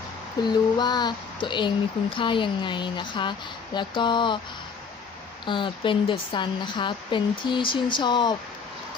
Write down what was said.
คุณรู้ว่าตัวเองมีคุณค่ายังไงนะคะ แล้วก็ เป็น The Sun นะคะ เป็นที่ชื่นชอบ